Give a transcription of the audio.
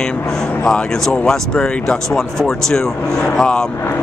Against Old Westbury. Ducks won 4-2.